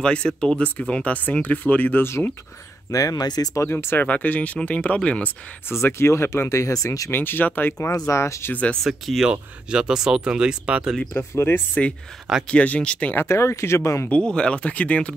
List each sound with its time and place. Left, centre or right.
0.0 s speech: centre
2.9 s speech: left
3.5 s speech: left; by 5.3 s centre
5.7 s speech: left
7.1 s speech: left
8.1 s speech: left
8.8 s speech: centre
9.3 s speech: centre
11.1 s speech: left
12.4 s speech: centre
13.1 s speech: left
14.0 s speech: centre